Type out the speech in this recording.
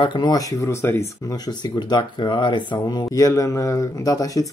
Dacă nu aș fi vrut să risc. Nu știu sigur dacă are sau nu. El în datasheet.